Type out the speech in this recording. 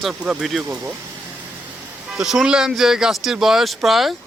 পুরো ভিডিও করব। তো শুনলেন যে গাছটির বয়স প্রায়